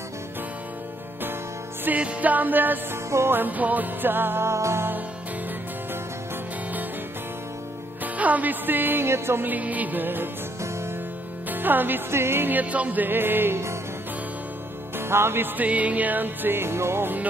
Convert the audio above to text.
Sittandes på en potta. Han visste inget om livet. Han visste inget om dig. Han visste ingenting om.